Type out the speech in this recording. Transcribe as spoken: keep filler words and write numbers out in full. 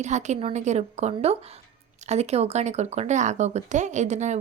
ಹಾಕಿ ನುಣ್ಣಗೆ ರುಬ್ಕೊಂಡು ಅದಕ್ಕೆ ಒಗ್ಗರಣೆ ಕೊಟ್ಕೊಂಡ್ರೆ ಆಗೋಗುತ್ತೆ. ಇದನ್ನು.